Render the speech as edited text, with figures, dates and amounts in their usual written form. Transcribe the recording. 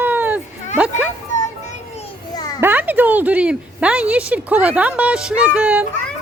Bakın. Ben mi doldurayım? Ben yeşil kovadan başladım.